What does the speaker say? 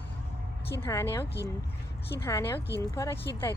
คิดหาแนวกิน คิดหาแนวกิน พอแต่คิดได้